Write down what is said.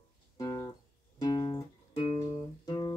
(no speech)